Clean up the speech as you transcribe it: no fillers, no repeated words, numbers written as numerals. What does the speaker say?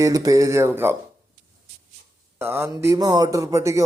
പേര് ചേർക്കാം. അന്തിമ വോട്ടർ പട്ടിക.